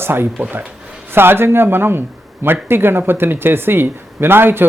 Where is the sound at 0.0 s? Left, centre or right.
Right.